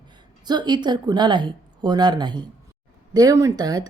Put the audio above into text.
जो इतर कुणालाही होणार नाही. देव म्हणतात.